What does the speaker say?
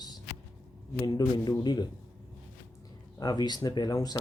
મીંડું મીંડું ઉડી ગયું. આ 20ને પહેલાં હું.